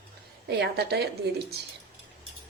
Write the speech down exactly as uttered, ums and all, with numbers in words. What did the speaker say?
এই আদাটা দিয়ে দিচ্ছি।